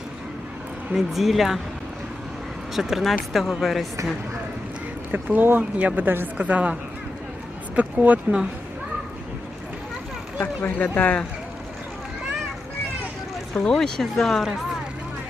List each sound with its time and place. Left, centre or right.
0.9 s speech: centre
2.7 s speech: centre
5.1 s a woman's voice: right
7.8 s a woman's voice: right
10.4 s a man's voice: left
13.5 s speech: centre